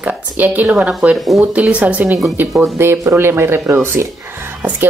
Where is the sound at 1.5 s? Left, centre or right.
Centre.